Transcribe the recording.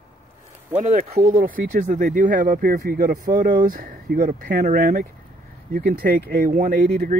One of the cool little features that they do have up here, if you go to photos, you go to panoramic, you can take a 180-degree